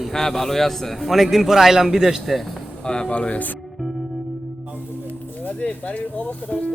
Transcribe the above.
হ্যাঁ, ভালোই আছে। অনেকদিন পর আইলাম বিদেশ থেকে। হ্যাঁ, ভালোই আছে। বাড়ির অবস্থা।